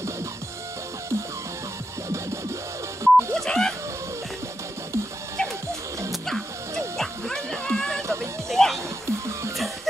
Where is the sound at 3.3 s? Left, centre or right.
Centre.